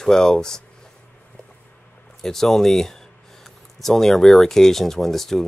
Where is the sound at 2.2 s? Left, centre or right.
Centre.